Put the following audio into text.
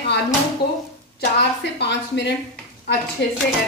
आलूओं को 4 से 5 मिनट अच्छे से।